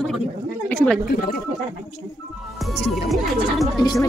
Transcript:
एकछिन बोलाइदिनु।